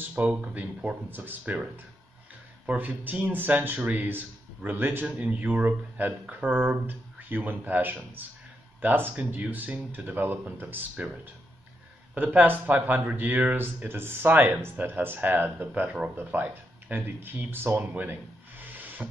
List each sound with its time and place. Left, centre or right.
0.1 s speech: right
12.1 s speech: right
13.8 s speech: right
17.9 s a sound: right